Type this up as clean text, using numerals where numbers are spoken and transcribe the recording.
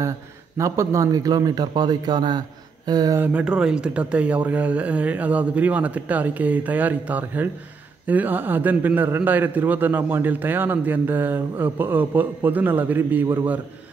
44 kilometre பாதைக்கான metro rail திட்டத்தை அவர்கள், அதாவது விரிவான திட்ட அறிக்கையை தயாரித்தார்கள். அதன் பின்னர் 2021ஆம் ஆண்டில் தயானந்த் என்ற பொதுநல விரும்பி ஒருவர்.